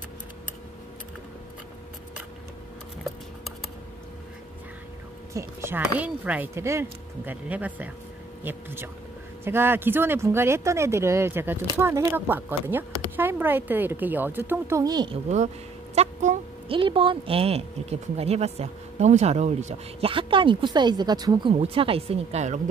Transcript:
이렇게. 자, 이렇게 샤인 브라이트를 분갈이를 해봤어요. 예쁘죠? 제가 기존에 분갈이 했던 애들을 제가 좀 소환을 해갖고 왔거든요. 샤인 브라이트 이렇게 여주 통통이 요거 짝꿍 1번에 이렇게 분갈이 해봤어요. 너무 잘 어울리죠? 약간 입구 사이즈가 조금 오차가 있으니까 여러분들.